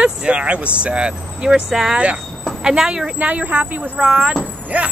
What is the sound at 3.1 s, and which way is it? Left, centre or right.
Speech, right.